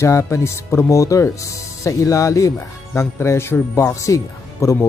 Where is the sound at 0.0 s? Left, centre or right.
Left.